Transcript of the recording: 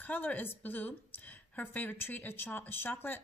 Color is blue. Her favorite treat is chocolate.